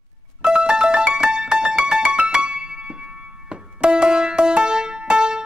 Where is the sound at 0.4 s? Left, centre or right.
Right.